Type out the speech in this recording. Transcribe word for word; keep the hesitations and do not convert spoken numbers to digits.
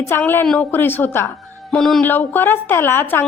चांगल्या नोकरीस होता, म्हणून लवकरच त्याला चांग.